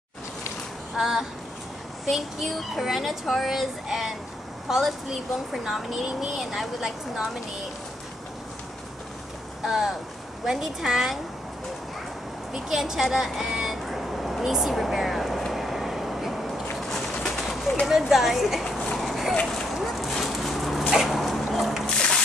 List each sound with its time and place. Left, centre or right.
0.9 s a child's voice: centre
9.6 s boat: centre
10.4 s speech: centre
12.5 s speech: centre
13.8 s vehicle: centre
17.1 s bird: centre
17.8 s a child's voice: centre
18.9 s dog: centre
21.8 s a sound: centre